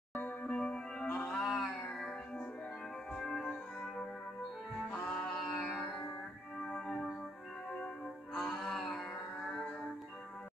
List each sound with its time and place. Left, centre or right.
0.5 s music: centre
1.1 s a sound: centre
1.9 s music: centre
5.1 s music: centre
6.6 s music: centre
8.4 s music: centre